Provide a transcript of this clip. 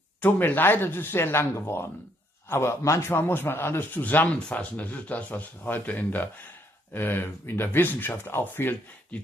Tut mir leid, es ist sehr lang geworden. Aber manchmal muss man alles zusammenfassen. Das ist das, was heute in der Wissenschaft auch fehlt, die